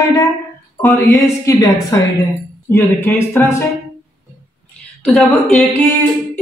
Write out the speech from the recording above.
है और ये इसकी बैक साइड है, ये देखें इस तरह से। तो जब एक ही